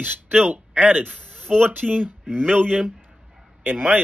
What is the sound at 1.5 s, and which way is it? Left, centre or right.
Speech, right.